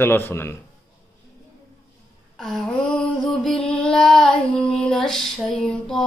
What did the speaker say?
তেলাওয়াত শোনান। أعوذ بالله من الشيطان।